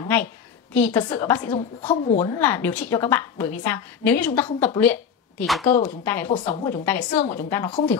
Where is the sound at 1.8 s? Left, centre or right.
Left.